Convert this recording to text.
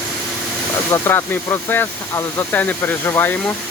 Затратний процес, але за те не переживаємо.